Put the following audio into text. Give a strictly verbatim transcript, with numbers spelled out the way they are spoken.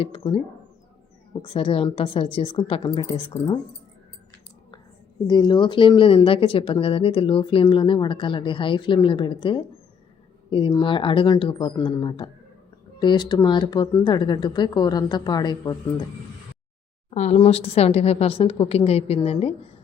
తిప్పుకొని ఒకసారి అంతా సరి చేసుకుని పక్కన పెట్టేసుకుందాం. ఇది లో ఫ్లేమ్లో, ఇందాకే చెప్పాను కదండి, ఇది లో ఫ్లేమ్లోనే ఉడకాలండి. హై ఫ్లేమ్లో పెడితే ఇది మా అడుగంటుకుపోతుంది అనమాట. టేస్ట్ మారిపోతుంది, అడుగంటుకుపోయి కూర అంతా పాడైపోతుంది. Almost seventy five percent cooking అయిపోయిందండి.